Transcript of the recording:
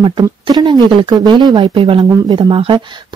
மற்றும் திருநங்கைகளுக்கு வேலை வாய்ப்பை வழங்கும் விதமாக.